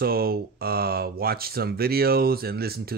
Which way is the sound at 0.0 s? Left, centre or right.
Right.